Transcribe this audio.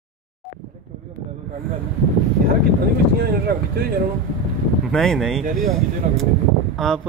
یار، کداں دی کشتیاں، رنگ کیتے ہوئے یار اوہنوں۔ نہیں، نہیں۔ جیلی رنگ کیتے لگدے۔ آپ۔